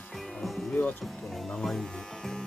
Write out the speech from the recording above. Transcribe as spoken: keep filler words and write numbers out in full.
あの上はちょっとね、長いんで。